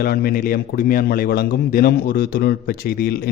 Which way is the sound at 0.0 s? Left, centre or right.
Left.